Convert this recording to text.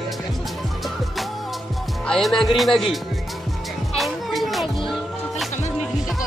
I am angry Maggi. I am cool Maggi.